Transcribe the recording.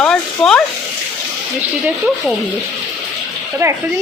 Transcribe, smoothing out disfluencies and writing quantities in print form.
যাওয়ার পর বৃষ্টিটা একটু কমবে। তবে একটা জিনিস।